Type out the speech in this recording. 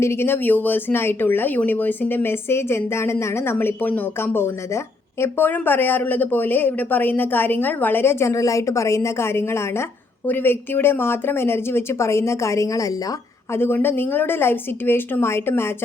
ഇരിക്കുന്ന വ്യൂവേഴ്സിനായിട്ടുള്ള യൂണിവേഴ്സിന്റെ മെസ്സേജ് എന്താണെന്നാണ് നമ്മളിപ്പോൾ നോക്കാൻ പോകുന്നത്. എപ്പോഴും പറയാറുള്ളത് പോലെ ഇവിടെ പറയുന്ന കാര്യങ്ങൾ വളരെ ജനറലായിട്ട് പറയുന്ന കാര്യങ്ങളാണ്. ഒരു വ്യക്തിയുടെ മാത്രം എനർജി വെച്ച് പറയുന്ന കാര്യങ്ങളല്ല. അതുകൊണ്ട് നിങ്ങളുടെ ലൈഫ് സിറ്റുവേഷനുമായിട്ട് മാച്ച്.